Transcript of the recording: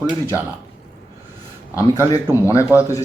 সকলেরই জানা। আমি খালি একটু মনে করাতে।